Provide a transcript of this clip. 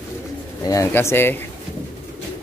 Ayan, kasi.